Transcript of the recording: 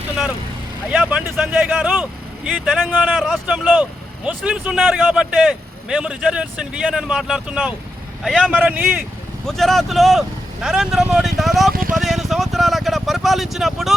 అయ్యా బండి సంజయ్ గారు, ఈ తెలంగాణ రాష్ట్రంలో ముస్లిమ్స్ ఉన్నారు కాబట్టి మేము రిజర్వేషన్ వియనని మాట్లాడుతున్నావు. అయ్యా మరి నీ గుజరాత్లో నరేంద్ర మోడీ దాదాపు 15 సంవత్సరాలు అక్కడ పరిపాలించినప్పుడు.